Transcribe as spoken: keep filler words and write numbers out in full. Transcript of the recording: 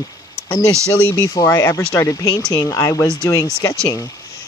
Initially, before I ever started painting, I was doing sketching.